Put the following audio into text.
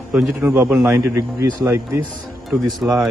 Longitudinal bubble 90 degrees like this to this line.